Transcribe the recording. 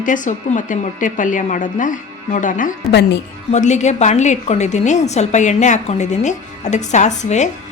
ಮೆಂತ್ಯ ಸೊಪ್ಪು ಮತ್ತು ಮೊಟ್ಟೆ ಪಲ್ಯ ಮಾಡೋದನ್ನ ನೋಡೋಣ ಬನ್ನಿ. ಮೊದಲಿಗೆ ಬಾಣಲಿ ಇಟ್ಕೊಂಡಿದ್ದೀನಿ, ಸ್ವಲ್ಪ ಎಣ್ಣೆ ಹಾಕ್ಕೊಂಡಿದ್ದೀನಿ. ಅದಕ್ಕೆ ಸಾಸಿವೆ.